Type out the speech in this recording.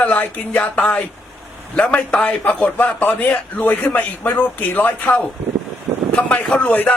ละลายกินยาตาย แล้วไม่ตายปรากฏว่าตอนนี้รวยขึ้นมาอีกไม่รู้กี่ร้อยเท่า ทำไมเขารวยได้